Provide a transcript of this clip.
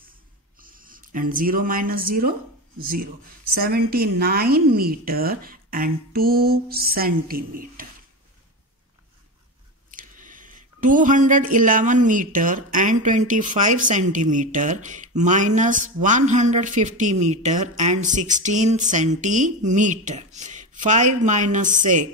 And 0 minus 0, 0. 79 meter and 2 centimeter. 211 meter and 25 centimeter minus 150 meter and 16 centimeter. 5 minus 6.